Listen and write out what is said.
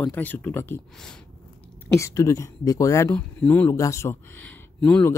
Encontrar isso tudo aqui. Isso tudo decorado num lugar só. Num lugar.